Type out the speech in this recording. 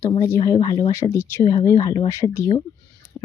তোমরা যেভাবে ভালোবাসা দিচ্ছ, এভাবেই ভালোবাসা দিও।